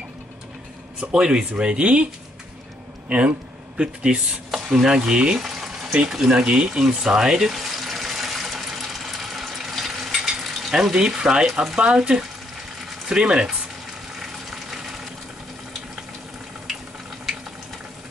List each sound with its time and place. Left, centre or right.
1.1 s speech: centre
3.1 s speech: right
4.6 s stir: centre
5.4 s a sound: centre
6.0 s stir: centre
6.4 s speech: right
7.0 s water: centre
11.5 s speech: centre
12.0 s stir: centre
14.2 s a sound: centre